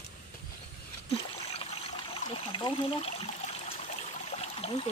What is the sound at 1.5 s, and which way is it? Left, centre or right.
Trickle, left.